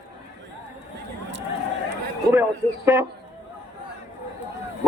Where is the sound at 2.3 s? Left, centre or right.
Centre.